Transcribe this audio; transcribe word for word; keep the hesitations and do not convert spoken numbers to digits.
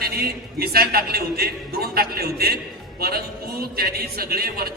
त्यांनी मिसाईल टाकले होते, ड्रोन टाकले होते, परंतु त्यांनी सगळे वर.